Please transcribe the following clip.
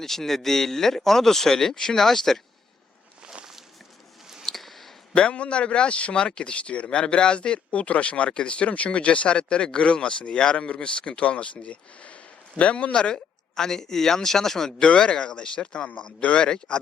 İçinde değiller. Onu da söyleyeyim. Şimdi arkadaşlar, ben bunları biraz şımarık yetiştiriyorum. Yani biraz değil, ultra şımarık yetiştiriyorum. Çünkü cesaretleri kırılmasın diye. Yarın bir gün sıkıntı olmasın diye. Ben bunları hani yanlış anlaşılmasın, döverek arkadaşlar, tamam bakın, döverek.